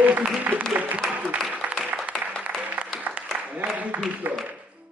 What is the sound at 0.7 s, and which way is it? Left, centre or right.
Speech, right.